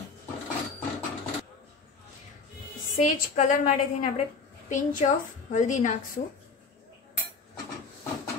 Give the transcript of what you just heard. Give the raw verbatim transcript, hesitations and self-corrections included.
સેજ કલર માટે થઈને આપણે પિંચ ઓફ હલ્દી નાખશું.